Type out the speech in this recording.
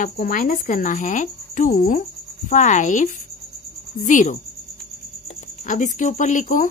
आपको माइनस करना है 2 5 0। अब इसके ऊपर लिखो।